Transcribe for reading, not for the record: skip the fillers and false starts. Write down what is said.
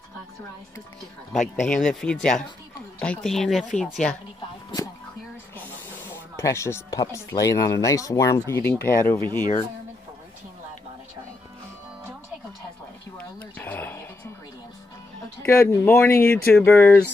Bite the hand that feeds ya. Bite the hand that feeds ya. Precious pups laying on a nice warm heating pad over here. Good morning, YouTubers.